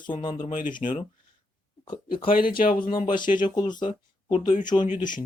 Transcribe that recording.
Sonlandırmayı düşünüyorum. Kaleci havuzundan başlayacak olursak burada 3 oyuncu düşündüm.